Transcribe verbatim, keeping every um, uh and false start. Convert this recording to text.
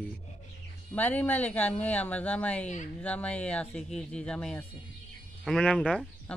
বাড়ির মালিক আমি, আমার জামাই জামাই আছে, কি জি জামাই আছে। আপনার নামটা?